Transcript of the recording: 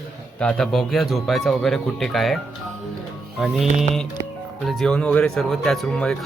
तर आता बघूया झोपायचं वगैरे कुठे काय आहे आणि आपलं जेवण वगैरे सर्व त्याच रूममध्ये.